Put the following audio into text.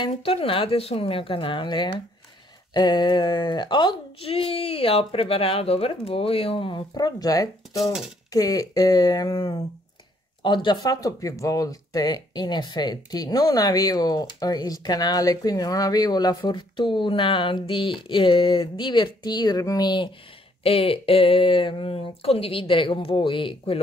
Bentornate sul mio canale. Oggi ho preparato per voi un progetto che ho già fatto più volte. In effetti non avevo il canale, quindi non avevo la fortuna di divertirmi e condividere con voi quello.